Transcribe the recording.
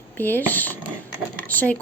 Bir şey.